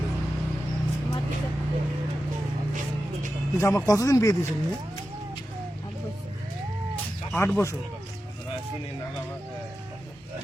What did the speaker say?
জামা কতদিন বিয়ে দিয়েছেন মেয়ে? 8 বছর।